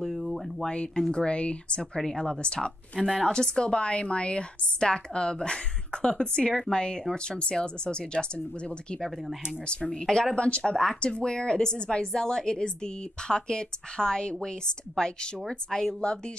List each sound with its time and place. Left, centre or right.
0.0 s a sound: centre
0.6 s speech: centre
10.3 s speech: left
10.6 s speech: centre